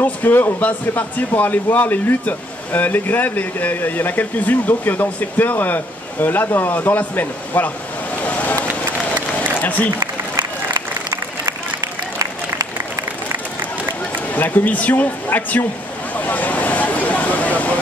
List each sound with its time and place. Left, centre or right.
0.0 s a man's voice: left
13.6 s run: right
14.3 s speech: left
16.2 s a sound: left